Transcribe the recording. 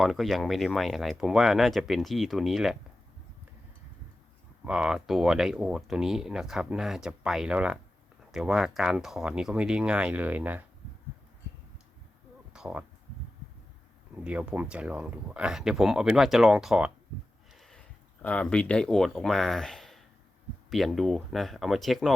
ก็ยังไม่ได้ไหม้อะไร ผมว่าน่าจะเป็นที่ตัวนี้แหละ ตัวไดโอดตัวนี้นะครับ น่าจะไปแล้วล่ะ แต่ว่าการถอดนี้ก็ไม่ได้ง่ายเลยนะ ถอด เดี๋ยวผมจะลองดู อ่ะ เดี๋ยวผมเอาเป็นว่าจะลองถอด bridge ไดโอดออกมา เปลี่ยนดูนะ เอามาเช็คนอก